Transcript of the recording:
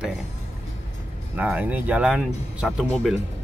Nah, ini jalan satu mobil.